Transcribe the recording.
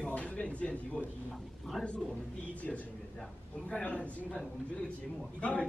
哦，就是跟你之前提过的 Tina，她就是我们第一季的成员，这样。我们刚聊得很兴奋，我们觉得这个节目一定会。